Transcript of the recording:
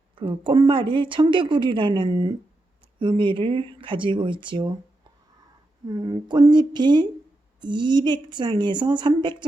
그 꽃말이 청개구리라는 의미를 가지고 있지요. 꽃잎이 200장에서 300장.